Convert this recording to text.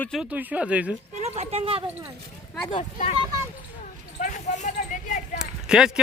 તું શું જઈશ? પેલો પતંગ આવે છે મારો. મારા દોસ્તાર. ખેંચ.